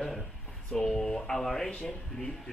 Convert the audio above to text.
So our agent, please.